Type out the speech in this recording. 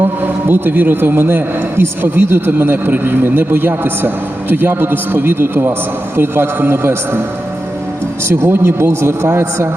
Будете вірити в мене і сповідувати мене перед людьми, не боятися, то я буду сповідувати вас перед Батьком Небесним. Сьогодні Бог звертається.